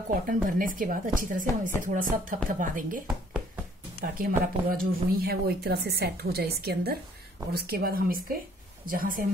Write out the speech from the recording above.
Cotton भरने के बाद अच्छी तरह से हम इसे थोड़ा सा थपथपा देंगे ताकि हमारा पूरा जो रुई है वो एक तरह से सेट हो जाए इसके अंदर। और उसके बाद हम इसके जहां से हम